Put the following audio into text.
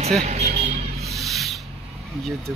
ये।